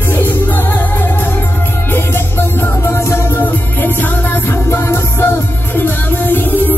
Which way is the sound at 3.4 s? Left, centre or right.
Left.